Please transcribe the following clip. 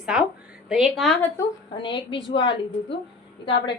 સાવ. તો એક આ હતું અને એક બીજું આ લીધું હતું. એ તો આપણે.